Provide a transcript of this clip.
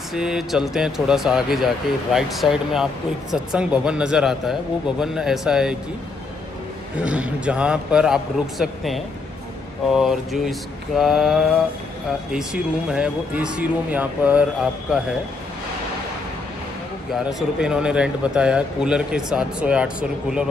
से चलते हैं थोड़ा सा आगे जाके राइट साइड में आपको एक सत्संग भवन नज़र आता है। वो भवन ऐसा है कि जहाँ पर आप रुक सकते हैं और जो इसका एसी रूम है वो एसी रूम यहाँ पर आपका है। वो 1100 रुपये इन्होंने रेंट बताया है, कूलर के 700 या 800 रुपये कूलर।